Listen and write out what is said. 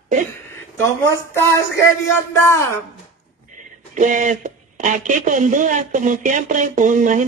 ¿Cómo estás, Genionda? Pues aquí con dudas, como siempre, pues.